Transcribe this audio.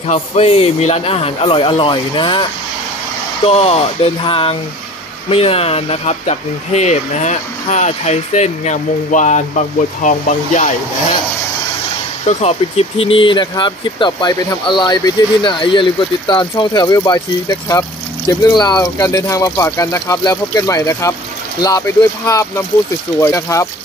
คาเฟ่มีร้านอาหารอร่อยๆนะฮะ ก็เดินทาง ไม่นานนะครับจากกรุงเทพนะฮะถ้าใช้เส้นงามวงวานบางบัวทองบางใหญ่นะฮะ ก็ขอปิดคลิปที่นี่นะครับ คลิปต่อไปไปทำอะไรไปเที่ยวที่ไหน อย่าลืมกดติดตามช่อง Travel by T นะครับเก็บเรื่องราวการเดินทางมาฝากกันนะครับ แล้วพบกันใหม่นะครับ ลาไปด้วยภาพน้ำพุสวยๆนะครับ